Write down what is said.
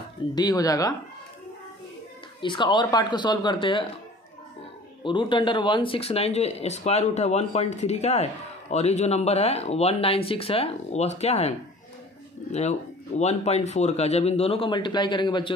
D हो जाएगा। इसका और पार्ट को सॉल्व करते हैं। रूट अंडर 169 जो स्क्वायर रूट है 1.3 का है, और ये जो नंबर है 196 है वह क्या है 1.4 का। जब इन दोनों को मल्टीप्लाई करेंगे बच्चों।